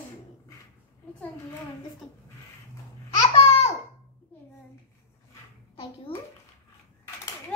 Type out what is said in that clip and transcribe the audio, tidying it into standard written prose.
Which one do you want? This thing. Apple! Thank you.